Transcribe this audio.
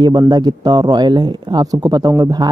ये बंदा कितना रॉयल है, आप सबको पता होगा।